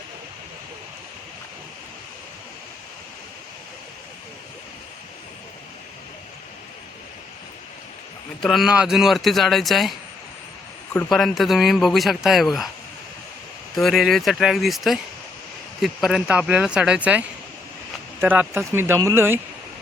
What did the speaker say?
मित्रांनो, अजून वरती चढायचं आहे. कुठपर्यंत तुम्ही बघू शकताय बघा, तो रेल्वेचा ट्रॅक दिसतोय, तिथपर्यंत आपल्याला चढायचं आहे. तर आत्ताच मी दमलो आहे.